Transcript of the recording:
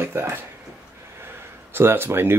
Like that. So that's my new